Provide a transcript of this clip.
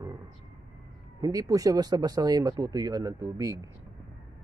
Hindi po siya basta-basta ngayon matutuyuan ng tubig.